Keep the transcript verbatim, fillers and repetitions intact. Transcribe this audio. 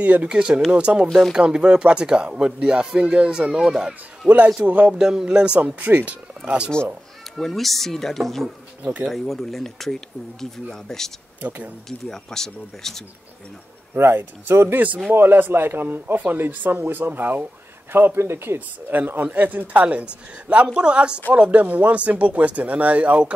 Education, you know, some of them can be very practical with their fingers and all that. We like to help them learn some trade as well. When we see that in you, Okay. that you want to learn a trade, we will give you our best. Okay. We will give you our possible best too, you know. Right. So this is more or less like an orphanage some way, somehow, helping the kids and unearthing talents. I'm going to ask all of them one simple question, and I, I'll come.